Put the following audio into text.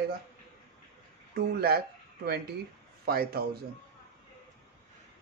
2,25,000।